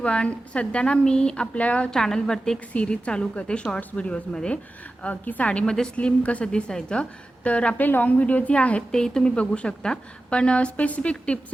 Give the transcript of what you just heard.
One सध्या ना मी आपल्या चॅनलवरती एक सिरीज चालू करते शॉर्ट्स व्हिडिओजमध्ये की साडीमध्ये स्लिम कसं दिसायचं. तर आपले लाँग व्हिडिओ जे आहेत तेही तुम्ही बघू शकता, पण स्पेसिफिक टिप्स.